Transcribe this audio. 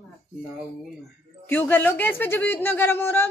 ना वो ना। क्यों कर लो गैस पे जब इतना गर्म हो रहा?